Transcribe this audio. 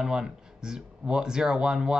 1 1 0 1 1.